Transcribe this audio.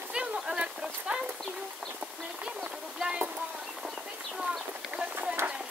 Активну електростанцію, на якій ми виробляємо фактично електроенергію.